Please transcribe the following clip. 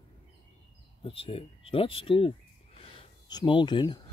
That's it. So that's still smouldering.